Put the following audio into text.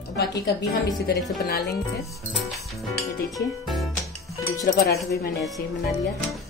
बाकी का भी हम इसी तरह से बना लेंगे। ये देखिए दूसरा पराठा भी मैंने ऐसे ही बना लिया।